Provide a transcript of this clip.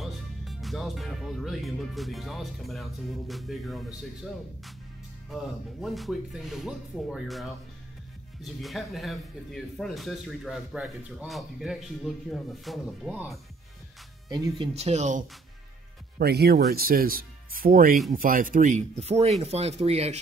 Exhaust manifolds, really you can look for the exhaust coming out, it's a little bit bigger on the 6.0. But one quick thing to look for while you're out is if you happen to have, if the front accessory drive brackets are off, you can actually look here on the front of the block and you can tell right here where it says 4.8 and 5.3. The 4.8 and 5.3 actually